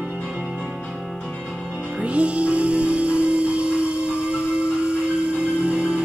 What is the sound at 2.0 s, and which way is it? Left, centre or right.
Music, right.